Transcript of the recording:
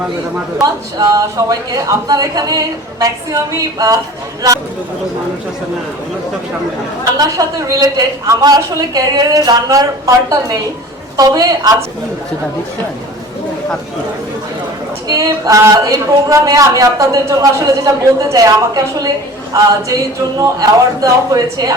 Much, সবাইকে। আপনার এখানে ম্যাক্সিমামই রান্নার সাথে রিলেটেড। আমার আসলে ক্যারিয়ারে রান্নার পার্টটা নেই, তবে আজকে এই প্রোগ্রামে আমি আপনাদের জন্য আসলে যেটা বলতে চাই, আমাকে আসলে যেই জন্য অ্যাওয়ার্ড দেওয়া হয়েছে।